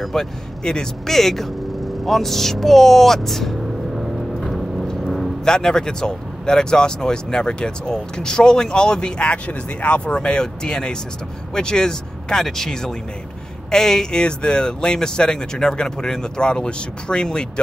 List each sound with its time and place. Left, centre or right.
0.0 s speech: centre
2.0 s vehicle: centre
4.8 s speech: centre